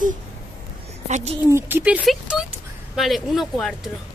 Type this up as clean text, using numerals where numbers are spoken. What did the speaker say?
Aquí, qué perfecto esto. Vale, 1-4.